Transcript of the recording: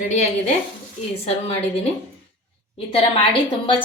ರೆಡಿಯಾಗಿದೆ. ಈ ಸರ್ವ್ ಮಾಡಿದ್ದೀನಿ. ಈ ಥರ ಮಾಡಿ ತುಂಬ.